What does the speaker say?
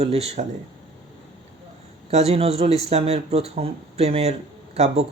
সালে। কাজী নজরুল ইসলামের প্রথম প্রেমের কাব্য।